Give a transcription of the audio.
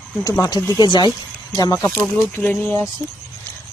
কিন্তু মাঠের দিকে যাই, জামা কাপড়গুলো তুলে নিয়ে আসি।